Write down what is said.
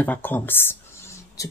Never comes.